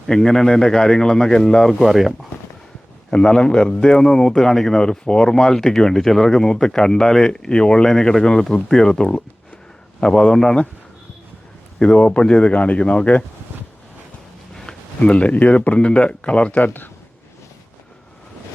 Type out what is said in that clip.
എങ്ങനെയാണ് ഇതിന്റെ കാര്യങ്ങളെന്നൊക്കെ എല്ലാവർക്കും അറിയാം. എന്നാലും വെറുതെ ഒന്ന് നൂത്ത് കാണിക്കുന്ന ഒരു ഫോർമാലിറ്റിക്ക് വേണ്ടി. ചിലർക്ക് നൂത്ത് കണ്ടാലേ ഈ ഓൺലൈനിൽ കിടക്കുന്ന ഒരു തൃപ്തി വരത്തുള്ളൂ. അപ്പോൾ അതുകൊണ്ടാണ് ഇത് ഓപ്പൺ ചെയ്ത് കാണിക്കുന്നത്. ഓക്കെ, ഉണ്ടല്ലേ ഈ ഒരു പ്രിൻറ്റിന്റെ കളർ ചാർട്ട്.